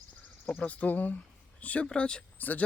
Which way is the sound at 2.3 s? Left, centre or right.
Left.